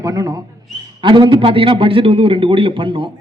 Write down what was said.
பண்ணணும். அது வந்து பார்த்தீங்கன்னா பட்ஜெட் வந்து ஒரு 2 கோடியில் பண்ணோம்.